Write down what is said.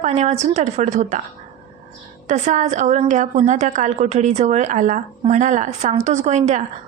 पाण्यावाचून तडफडत होता. तसा आज औरंग्या पुन्हा त्या कालकोठडीजवळ आला. म्हणाला, सांगतोस गोविंद्या.